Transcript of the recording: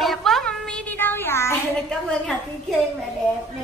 Đẹp quá, mami đi đâu vậy? Cảm ơn Hà Thi khen mẹ đẹp.